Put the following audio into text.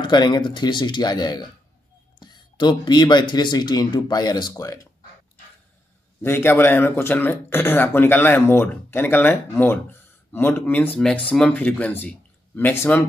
करेंगे तो 360 आ जाएगा, तो P by 360 into pi r square। देखिए क्या बोला है हमें क्वेश्चन में, आपको निकालना है मोड। क्या निकालना है? Mode. Mode means maximum frequency, maximum।